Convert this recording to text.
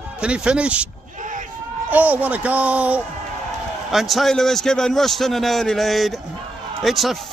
Can he finish? Oh, what a goal! And Taylor has given Ruston an early lead. It's a